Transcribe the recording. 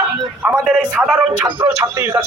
আমাদের এই সাধারণ ছাত্র ছাত্রীর কাছে।